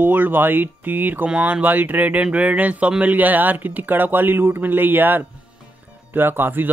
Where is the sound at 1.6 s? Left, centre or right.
Right.